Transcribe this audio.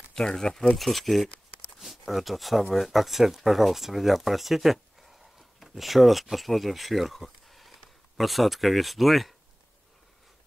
Так, за французский этот самый акцент, пожалуйста, меня простите. Еще раз посмотрим сверху. Посадка весной.